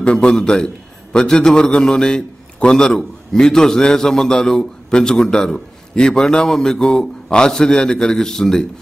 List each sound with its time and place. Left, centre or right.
0.0 s a man's voice: centre